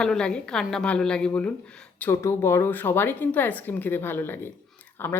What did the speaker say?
ভালো লাগে, কার না ভালো লাগে বলুন? ছোট বড় সবারই কিন্তু আইসক্রিম খেতে ভালো লাগে। আমরা।